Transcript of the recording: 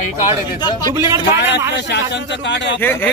Card आहे त्याचं. Duplicate. Maharashtra शासनचं card. हे.